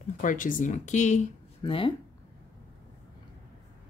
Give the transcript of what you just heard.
Um cortezinho aqui, né?